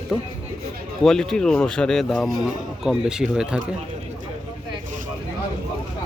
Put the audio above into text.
তো কোয়ালিটির অনুসারে দাম কম বেশি হয়ে থাকে।